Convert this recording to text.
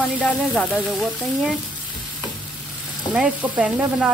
पानी डालें, ज़्यादा ज़रूरत नहीं है। मैं इसको पैन में बना।